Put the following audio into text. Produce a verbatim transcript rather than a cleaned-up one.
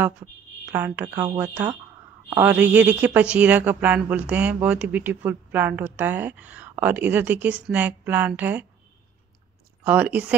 Plant रखा हुआ था। और ये देखिए पचीरा का प्लांट बोलते हैं, बहुत ही ब्यूटीफुल प्लांट होता है। और इधर देखिए स्नैक प्लांट है। और इस।